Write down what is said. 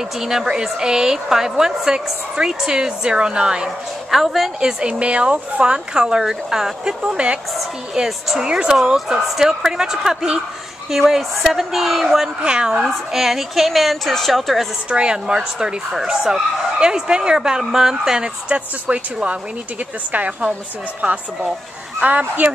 ID number is A5163209. Alvin is a male fawn-colored pit bull mix. He is 2 years old, so still pretty much a puppy. He weighs 71 pounds, and he came into the shelter as a stray on March 31st. So, you know, he's been here about a month, and that's just way too long. We need to get this guy a home as soon as possible. You know,